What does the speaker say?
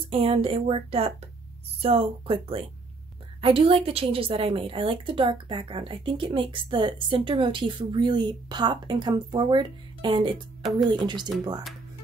And it worked up so quickly. I do like the changes that I made. I like the dark background. I think it makes the center motif really pop and come forward, and it's a really interesting block.